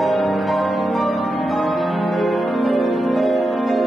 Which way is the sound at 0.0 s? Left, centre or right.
Centre.